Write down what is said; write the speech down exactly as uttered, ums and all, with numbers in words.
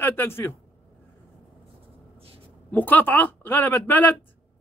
قتل فيهم. مقاطعة غلبت بلد.